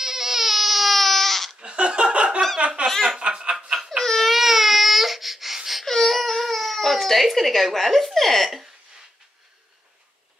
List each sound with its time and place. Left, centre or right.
0.0 s baby cry: centre
1.6 s snicker: right
4.0 s baby cry: centre
4.3 s baby cry: centre
5.9 s baby cry: centre